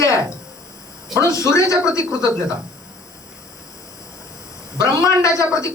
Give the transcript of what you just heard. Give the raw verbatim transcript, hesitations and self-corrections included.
आहे. म्हणून सूर्याच्या प्रती कृतज्ञता, ब्रह्मांडाच्या प्रती.